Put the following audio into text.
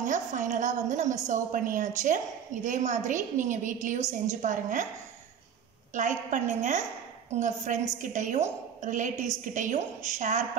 ஃபைனலாக வந்து நம்ம சர்வ் பண்ணியாச்சு. இதே மாதிரி நீங்கள் வீட்லேயும் செஞ்சு பாருங்கள். லைக் பண்ணுங்கள், உங்கள் ஃப்ரெண்ட்ஸ்கிட்டையும் ரிலேட்டிவ்ஸ்கிட்டையும் ஷேர்.